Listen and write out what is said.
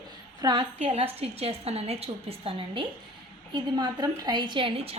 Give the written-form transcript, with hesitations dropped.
ఫ్రాక్కి ఎలా స్టిచ్ చేస్తాననేది చూపిస్తానండి. ఇది మాత్రం ట్రై చేయండి.